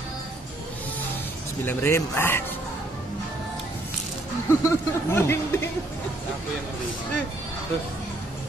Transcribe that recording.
Bismillahirrahmanirrahim. Ah. Aku yang ngeri.